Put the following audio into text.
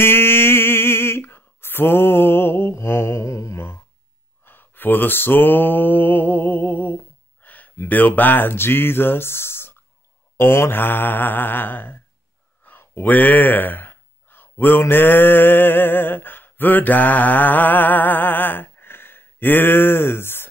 Peaceful home for the soul, built by Jesus on high, where we'll never die. It is.